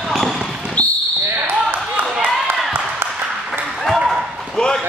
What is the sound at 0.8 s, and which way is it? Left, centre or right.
Basketball bounce, left.